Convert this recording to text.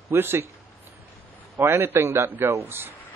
We'll see. Or anything that goes.